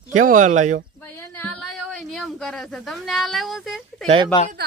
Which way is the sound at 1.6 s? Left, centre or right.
Centre.